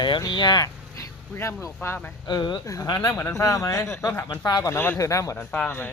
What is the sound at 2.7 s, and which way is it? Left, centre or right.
Speech, left.